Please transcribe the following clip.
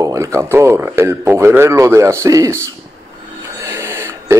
el kantor, el Poverello de Asis.